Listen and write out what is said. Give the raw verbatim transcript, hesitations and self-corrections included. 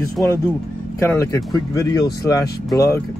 Just want to do kind of like a quick video slash blog.